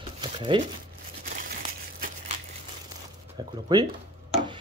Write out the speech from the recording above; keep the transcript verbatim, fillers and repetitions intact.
Ok, eccolo qui.